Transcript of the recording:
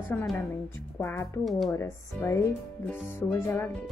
Aproximadamente 4 horas, vai da sua geladeira.